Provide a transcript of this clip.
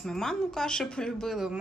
Ми манну кашу полюбили.